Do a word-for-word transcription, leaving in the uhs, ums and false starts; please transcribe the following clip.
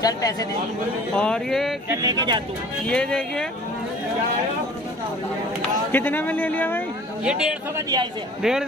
चल पैसे दे। और ये चल लेके जा तू। ये देखिए कितने में ले लिया भाई? ये डेढ़ सौ का दिया इसे। डेढ़।